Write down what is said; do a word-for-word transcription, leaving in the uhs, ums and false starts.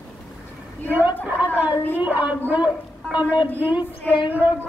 یوتھ اکالی آگو امرجیت سنگھ۔